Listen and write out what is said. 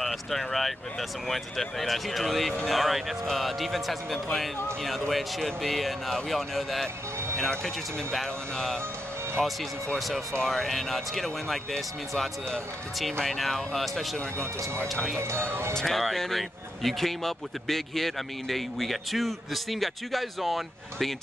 Starting right with some wins is definitely nice. It's a huge relief, you know. All right, defense hasn't been playing, the way it should be, and we all know that. And our pitchers have been battling all season 4 so far, and to get a win like this means a lot to the team right now, especially when we're going through some hard times like that. 10th inning, you came up with a big hit. I mean, this team got two guys on. They